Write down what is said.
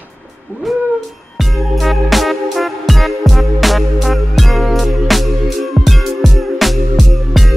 Woo!